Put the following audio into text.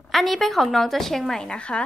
อันนี้เป็นของน้องจากเชียงใหม่นะคะ